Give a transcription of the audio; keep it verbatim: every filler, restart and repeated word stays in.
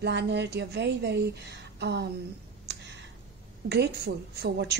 Planet. You're very, very um, grateful for what you